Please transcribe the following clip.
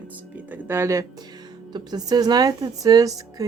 Принципі, і так далі. Тобто, це, знаєте, це.